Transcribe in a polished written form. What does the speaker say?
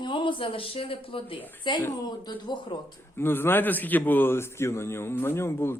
Ньому залишили плоди. Це йому до 2 років. Ну, знаєте, скільки було листків на ньому? На ньому було.